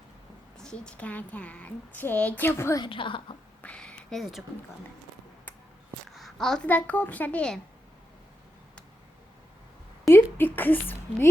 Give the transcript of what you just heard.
Dışarı çıkarken çek yaparım. Neyse, çok komik oldu. 6 dakika olmuş, hadi. Büyük bir kısım.